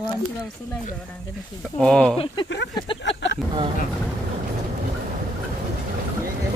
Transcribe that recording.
কিবা বস্তু ওলাই আহিব ডাঙৰকে। অঁ।